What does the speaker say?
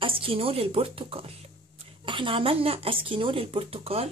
اسكينول البرتقال. إحنا عملنا اسكينول البرتقال.